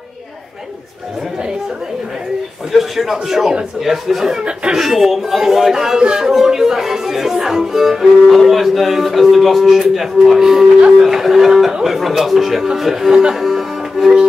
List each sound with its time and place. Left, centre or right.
2.7 s speech: centre
4.3 s speech: right
4.7 s speech: centre
13.4 s music: centre